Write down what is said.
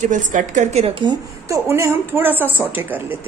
Vegetables cut करके रखे हैं तो उन्हें हम थोड़ा सा सौटे कर लेते हैं।